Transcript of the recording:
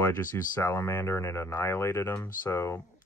I just used Salamander and it annihilated him, so.